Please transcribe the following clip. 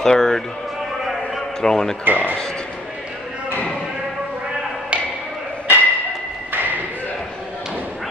Third, throwing across.